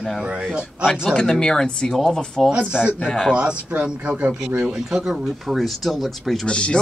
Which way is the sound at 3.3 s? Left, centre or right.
Right.